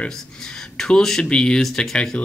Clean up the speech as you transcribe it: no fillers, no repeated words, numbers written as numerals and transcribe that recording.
Tools should be used to calculate.